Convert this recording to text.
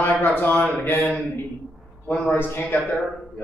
Grabs on, and again, the polymerase can't get there.